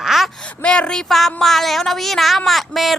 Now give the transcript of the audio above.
เมรีฟาร์มมาแล้วนะพี่นะมาเม